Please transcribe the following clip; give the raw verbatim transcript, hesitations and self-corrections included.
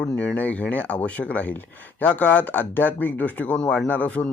निर्णय घेणे आवश्यक राहील. या काळात आध्यात्मिक दृष्टिकोन वाढणार असून.